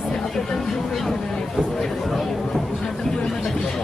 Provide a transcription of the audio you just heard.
A to je ten druhý.